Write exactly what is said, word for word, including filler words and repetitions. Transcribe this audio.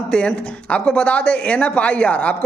Tenth. आपको बता दें N F I R आपको।